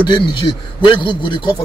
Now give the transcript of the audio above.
Dey Niger, wey group go dey come for.